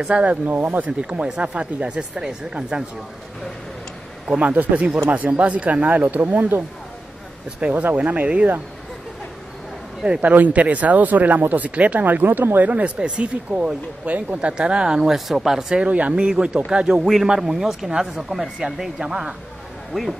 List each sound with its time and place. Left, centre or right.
0.1 s speech: right
1.2 s speech: right
4.4 s speech: right
7.7 s speech: right
10.2 s speech: right; by 15.8 s centre
15.8 s speech: right
19.9 s speech: centre